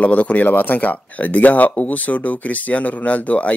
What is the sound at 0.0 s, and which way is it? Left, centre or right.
A man's voice, left.